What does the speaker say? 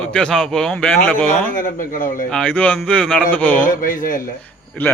வித்தியாசமாக போவோம், வேனில் போவோம். நினைப்பேன் கடவுளை. இது வந்து நடந்து போவோம். பைசா இல்லை. இல்லை.